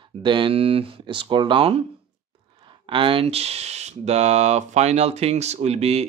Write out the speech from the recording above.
Then scroll down, and the final things will be